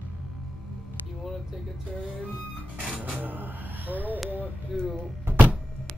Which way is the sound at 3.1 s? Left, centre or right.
Right.